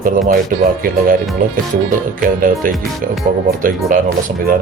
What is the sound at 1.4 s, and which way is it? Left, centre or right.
Speech, right.